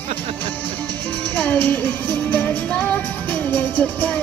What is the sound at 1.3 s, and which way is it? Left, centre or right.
Music, left.